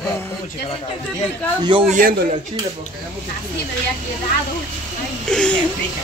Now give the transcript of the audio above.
Y yo huyéndole al chile porque había mucho chile. Así me había quedado.